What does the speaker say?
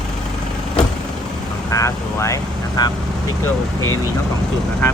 หลังคาสวยนะครับสติ๊กเกอร์โอเคมีทั้งสองจุดนะครับ